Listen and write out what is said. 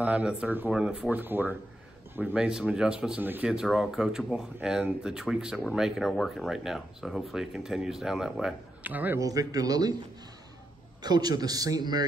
Time, the third quarter and the fourth quarter, we've made some adjustments, and the kids are all coachable, and the tweaks that we're making are working right now. So hopefully it continues down that way. All right, well, Victor Lillie, coach of the St. Mary